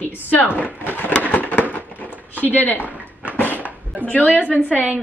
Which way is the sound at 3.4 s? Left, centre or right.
Right.